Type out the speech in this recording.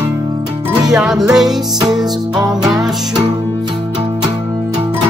Neon laces on my shoes.